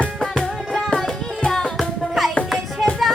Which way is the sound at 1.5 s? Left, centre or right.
Centre.